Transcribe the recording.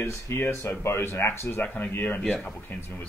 Here, so bows and axes, that kind of gear, and just a couple of kinsmen with